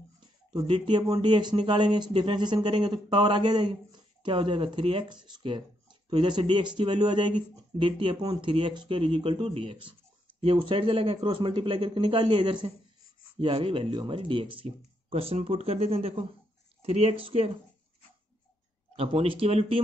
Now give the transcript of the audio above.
तो dt upon dx निकालेंगे, differentiation करेंगे तो पावर आगे आ जाएगी, क्या हो जाएगा 3x square. तो इधर से dx की वैल्यू आ जाएगी dt upon 3x square is equal to dx। ये उस साइड चला गया, क्रॉस मल्टीप्लाई करके निकाल लिया इधर से, ये आ गई वैल्यू हमारी dx की। क्वेश्चन पुट कर देते हैं, देखो 3x square upon इसकी वैल्यू t।